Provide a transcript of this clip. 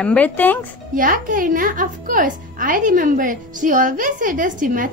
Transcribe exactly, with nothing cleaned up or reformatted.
Remember things? Yeah, Karina, of course. I remember. She always said us to